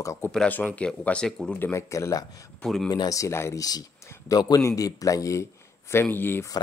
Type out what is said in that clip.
Ka coopération kɛ, u ka se k'olu dɛmɛ kɛlɛ la pour menacer la Russie. Donc ko nin de ye plan ye, fɛn min ye.